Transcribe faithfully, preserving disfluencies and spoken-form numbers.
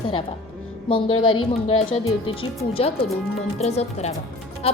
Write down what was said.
धरावा. मंगळवारी मंगळाच्या देवतेची पूजा करून मंत्रजप करावा.